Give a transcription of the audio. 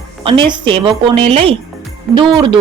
અને સેવકોને લઈ દૂર દૂર.